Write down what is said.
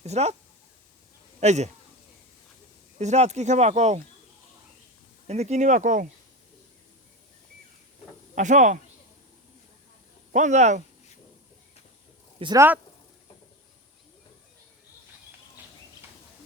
ইসরাত, এই যে ইসরাত, কি খাবা কও? কিন্তু কি নিবা কও? আসো, কোন যাও ইসরাত?